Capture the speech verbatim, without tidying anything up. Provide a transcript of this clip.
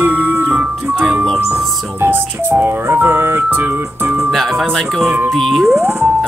I love this so much. Takes forever to do. Now, if I let go of B, I'm